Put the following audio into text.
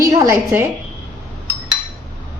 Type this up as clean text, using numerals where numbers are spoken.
घालायचंय.